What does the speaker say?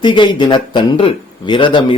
கிருத்திகை தினத்தன்று விரதம்.